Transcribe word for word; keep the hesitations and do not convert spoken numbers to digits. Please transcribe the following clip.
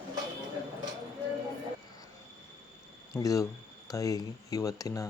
ಇದು ತಾಯಿ ಇವತ್ತಿನ.